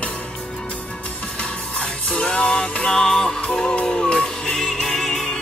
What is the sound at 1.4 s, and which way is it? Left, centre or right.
Music, left.